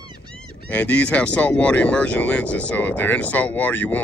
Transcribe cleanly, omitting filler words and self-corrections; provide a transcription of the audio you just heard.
And these have saltwater immersion lenses, so if they're in the salt water, you won't